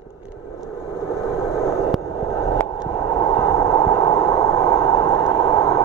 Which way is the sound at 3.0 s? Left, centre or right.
Left.